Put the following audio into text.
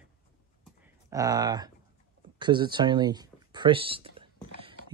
Because it's only pressed.